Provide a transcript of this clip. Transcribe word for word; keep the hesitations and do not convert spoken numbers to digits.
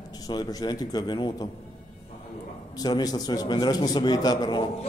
Ci sono dei precedenti in cui è avvenuto. Se l'amministrazione si prende la responsabilità per...